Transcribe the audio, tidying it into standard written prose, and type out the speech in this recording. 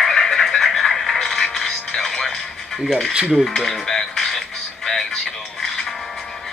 Step one. He got a Cheetos bag. Bag of chips, bag of Cheetos.